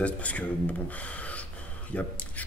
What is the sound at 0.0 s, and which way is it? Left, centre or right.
Speech, left.